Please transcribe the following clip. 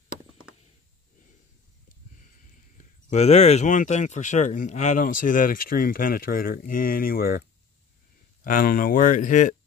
But there is one thing for certain, I don't see that extreme penetrator anywhere. I don't know where it hit.